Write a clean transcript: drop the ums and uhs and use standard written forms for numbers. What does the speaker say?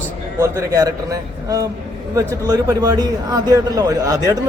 പോലത്തെ ഒരു ക്യാരക്ടറിനെ വെച്ചിട്ടുള്ള ഒരു പരിപാടി ആദ്യമായിട്ടല്ലോ, ആദ്യമായിട്ട്.